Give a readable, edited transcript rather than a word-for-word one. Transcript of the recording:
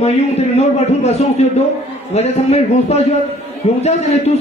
མ་ཉུང་དེ་ནི་ནོར་བ་འཁྲུལ་བ་སོང་སྟེ་ཡོད་དོ། ང་ཞ་ཚང་མའི་དགོངས་པ་ཞུ་ཡོང་ཅེས་ནི་དུས།